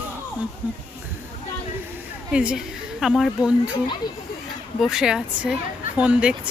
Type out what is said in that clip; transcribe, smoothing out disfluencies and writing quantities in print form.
এই যে আমার বন্ধু বসে আছে, ফোন দেখছে।